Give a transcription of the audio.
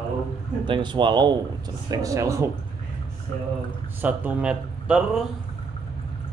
Tank swallow, tank shallow. 1 meter.